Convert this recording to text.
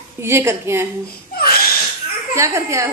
ये करके आए हैं। क्या करके आए हो?